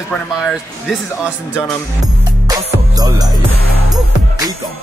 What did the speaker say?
Brendan Myers. This is Austin Dunham.